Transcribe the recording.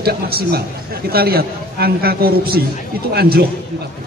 Tidak maksimal. Kita lihat angka korupsi itu anjlok.